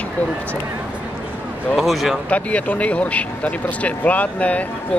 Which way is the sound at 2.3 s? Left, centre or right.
Left.